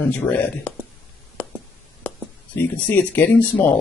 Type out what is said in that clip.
Turns red. So you can see it's getting smaller.